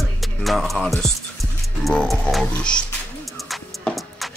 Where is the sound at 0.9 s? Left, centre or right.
Centre.